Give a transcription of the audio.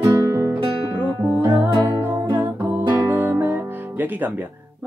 Procurando un acorde. Y aquí cambia.